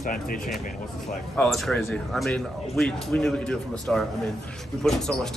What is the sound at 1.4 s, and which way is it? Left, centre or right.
A man's voice, centre.